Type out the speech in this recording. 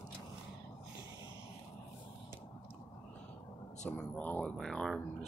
Something wrong with my arm.